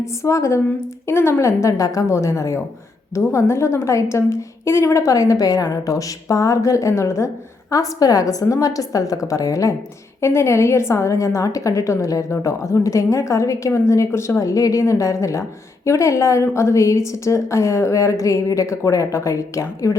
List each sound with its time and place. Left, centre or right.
0.2 s a woman's voice: left